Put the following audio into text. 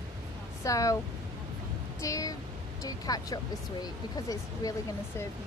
So do catch up this week, because it's really going to serve you.